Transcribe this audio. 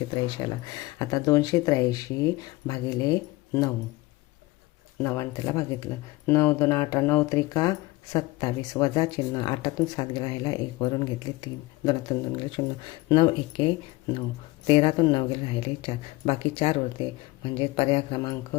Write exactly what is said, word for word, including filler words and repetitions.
त्र्याऐंशी आला. आता दोनशे त्र्याऐंशी भागिले नऊ, नवाने त्याला भागितलं, नऊ दोन अठरा, नऊ त्रिका सत्तावीस, वजा चिन्ह, आठातून सात गेला राहिला एक, वरून घेतले तीन, दोनातून दोन गेले शून्य, नऊ एके नऊ, तेरातून नऊ गेले राहिले चार, बाकी चार उरते. म्हणजे पर्याय क्रमांक.